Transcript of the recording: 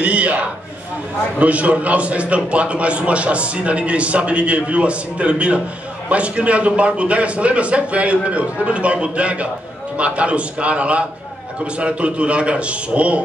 No jornal está estampado mais uma chacina, ninguém sabe, ninguém viu, assim termina. Mas o crime é do Bar Bodega, você lembra? Você é velho, né, meu? Você lembra do Bar Bodega? Que mataram os caras lá, aí começaram a torturar garçom.